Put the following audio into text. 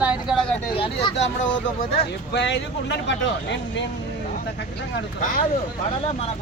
ఇంటికాడ కట్టే కానీ ఎద్దు అమ్మడ పోకపోతే. 75కు ఉండని పట్టు. నేను ఇంత ఖచ్చితంగా అడుగుతాను. కాదు, పడలే మనకు.